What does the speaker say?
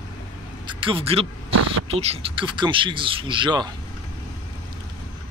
Такъв гръб, точно такъв камшик заслужава.